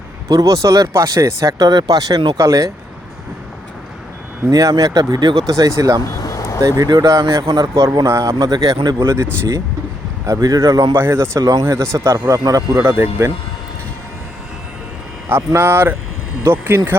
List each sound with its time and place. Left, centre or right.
0.3 s speech: right
2.4 s speech: right
4.7 s speech: right
6.2 s a sound: left
6.6 s speech: right
7.4 s speech: right
7.7 s speech: right
9.0 s speech: right
10.2 s speech: right
10.9 s speech: right
12.1 s speech: right
12.7 s speech: right
15.3 s speech: right